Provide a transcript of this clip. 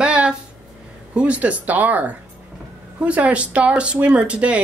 Bath. Who's the star? Who's our star swimmer today?